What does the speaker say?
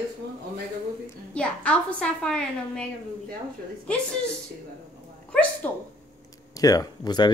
This one, Omega Ruby? Yeah, Alpha Sapphire and Omega Ruby. That was really This is too. I don't know why. Crystal. Yeah, was that